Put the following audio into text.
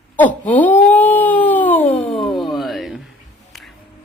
โอ้โห